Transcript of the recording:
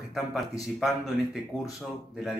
Que están participando en este curso de la